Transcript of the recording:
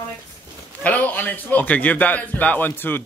Hello, Onyx. Look. Okay, give that one to.